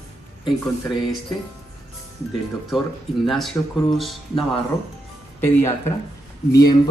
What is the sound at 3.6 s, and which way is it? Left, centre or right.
Speech, centre.